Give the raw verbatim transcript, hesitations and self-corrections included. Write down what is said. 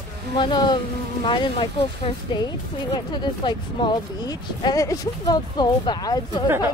One of mine and Michael's first dates, we went to this like small beach and it just felt so bad. So it kind